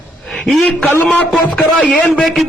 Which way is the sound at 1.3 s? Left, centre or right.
Centre.